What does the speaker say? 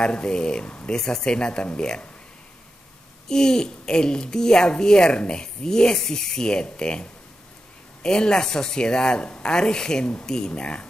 De esa cena también. Y el día viernes 17, en la Sociedad Argentina.